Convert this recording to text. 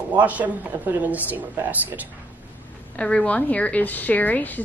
Wash them and put them in the steamer basket. Everyone, here is Sherry. She's